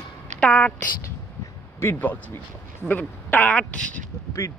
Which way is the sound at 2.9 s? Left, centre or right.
Left.